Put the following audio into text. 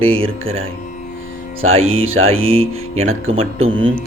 இருக்கிறாய். சாயி சாயி, எனக்கு மட்டும்.